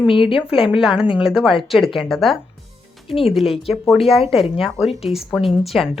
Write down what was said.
Medium ഫ്ലെയിമിലാണ് നിങ്ങളിത് വഴറ്റിയെടുക്കേണ്ടത്. ഇനി ഇതിലേക്ക് പൊടിയായിട്ടരിഞ്ഞ 1 ടീസ്പൂൺ ഇഞ്ചിയാണ്.